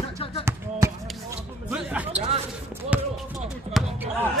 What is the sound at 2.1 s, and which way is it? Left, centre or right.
Speech, right.